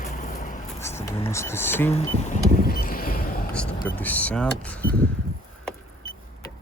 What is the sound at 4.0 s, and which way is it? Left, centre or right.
Speech, centre.